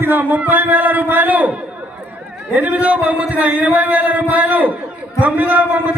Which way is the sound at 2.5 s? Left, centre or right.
Right.